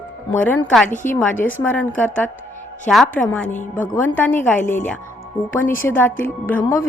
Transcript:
मरणकालीही माझे स्मरण करतात. ह्याप्रमाणे भगवंतांनी गायलेल्या उपनिषदातील.